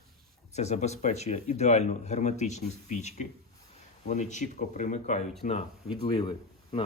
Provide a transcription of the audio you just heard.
Це забезпечує ідеальну герметичність пічки. Вони чітко примикають на відливи на